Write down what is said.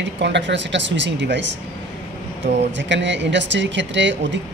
Conductor হচ্ছে একটা switching device. তো যেখানে ইন্ডাস্ট্রির ক্ষেত্রে অধিক।